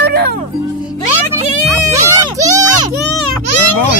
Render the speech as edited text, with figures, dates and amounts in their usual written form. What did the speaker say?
Vem aqui! Vem aqui! Aqui! Tá bom.